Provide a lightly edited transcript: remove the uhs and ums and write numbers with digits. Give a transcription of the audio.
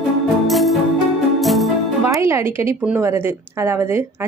வாயில் அடிக்கடி புண்ணு வருது, அதாவது.